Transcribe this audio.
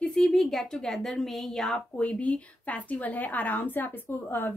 किसी भी get together में या कोई भी फेस्टिवल है, आराम से आप इसको